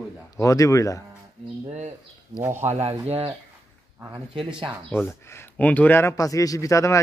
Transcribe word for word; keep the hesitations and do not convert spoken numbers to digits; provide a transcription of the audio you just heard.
Vodiy bo'ylab. Endi vohalarga ani kelishamiz. Bo'ldi. O'n to'rt yarim pastiga ishi bitadimi?